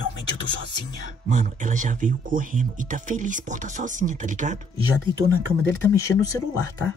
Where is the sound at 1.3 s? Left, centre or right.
Right.